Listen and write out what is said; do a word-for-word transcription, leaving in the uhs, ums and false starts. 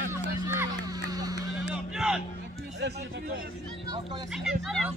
Encore Yacine.